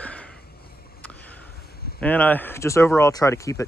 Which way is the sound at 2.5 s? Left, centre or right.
Left.